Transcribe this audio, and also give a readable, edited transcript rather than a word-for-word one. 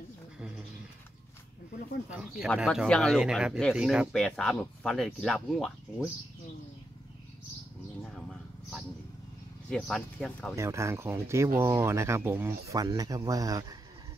มันคนละคนฝัน แคปหน้าจอไว้นะครับ เลข FC ครับ 183 ฝันได้กินลาบงัว โอ้ย นี่น่ามาก ฝันดี เสียฝันเที่ยงเก่า แนวทางของเจ๊วอนะครับผม ฝันนะครับว่า